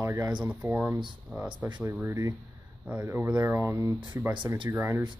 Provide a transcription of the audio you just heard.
Lot of guys on the forums, especially Rudy, over there on 2x72 Grinders.